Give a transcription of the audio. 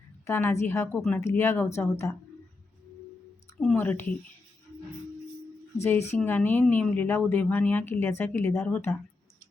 तानाजी हा कोकणातील या गावचा होता. उमरठे. जयसिंगाने नेमलेला उदयभान या किल्ल्याचा किल्लेदार होता.